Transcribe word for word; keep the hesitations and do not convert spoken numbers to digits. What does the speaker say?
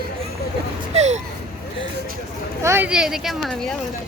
ওই যে এদিকে মামিরা বসে।